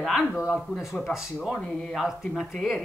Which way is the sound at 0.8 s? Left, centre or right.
Centre.